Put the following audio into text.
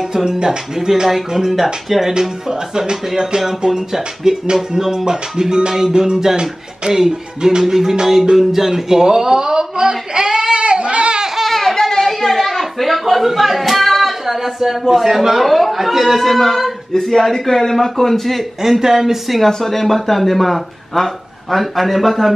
Thunder, live it like Honda. Carry them fast, so me tell you can't punch ya. Get enough number, live in a dungeon. Hey, yeah, me live in a dungeon. Hey. Oh, fuck. Hey, hey, hey, hey, you hear that? So your cousin bad dog. That's what boy. You see, man, I tell you, say, man, you see how the girl in my country, anytime I sing, I saw them bottom them and them bottom.